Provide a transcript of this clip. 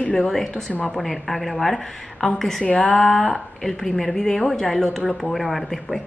Luego de esto se me va a poner a grabar, aunque sea el primer video, ya el otro lo puedo grabar después.